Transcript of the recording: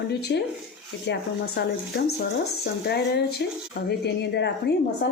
માંડ્યું છે, એટલે આપણો મસાલો એકદમ સરસ સંતળાઈ રહ્યો છે. હવે તેની અંદર આપણે મસાલા.